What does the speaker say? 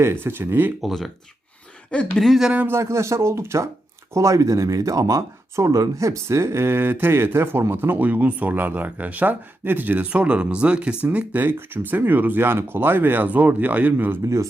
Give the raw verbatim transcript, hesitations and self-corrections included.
B seçeneği olacaktır. Evet, birinci denememiz arkadaşlar oldukça kolay bir denemeydi ama soruların hepsi e, T Y T formatına uygun sorulardır arkadaşlar. Neticede sorularımızı kesinlikle küçümsemiyoruz. Yani kolay veya zor diye ayırmıyoruz biliyorsunuz.